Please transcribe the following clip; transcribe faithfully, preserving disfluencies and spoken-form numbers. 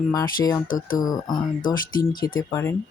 মাসে অন্তত দশ দিন খেতে পারেন।